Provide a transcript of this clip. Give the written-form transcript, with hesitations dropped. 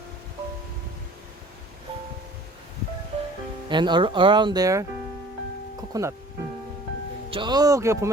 And around there, coconut. 저기 보면.